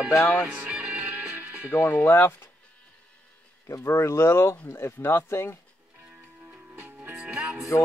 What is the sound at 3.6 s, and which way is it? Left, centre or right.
Speech, left.